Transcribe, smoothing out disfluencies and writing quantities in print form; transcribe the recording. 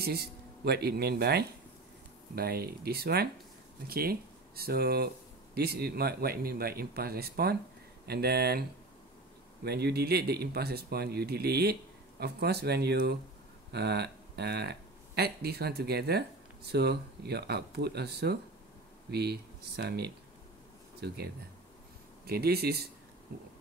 Is what it meant by this one. Okay, so this is what it mean by impulse response. And then when you delay the impulse response, you delay it. Of course, when you add this one together, so your output also we sum it together. Okay, this is.